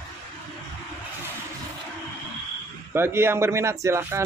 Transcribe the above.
Bagi yang berminat silahkan.